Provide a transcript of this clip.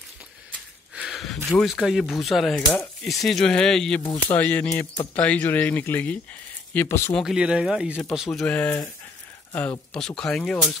जो इसका ये भूसा रहेगा, इसे जो है ये भूसा ये नहीं, ये पत्ता ही जो रहेगी निकलेगी, ये पशुओं के लिए रहेगा। इसे पशु जो है पशु खाएंगे और।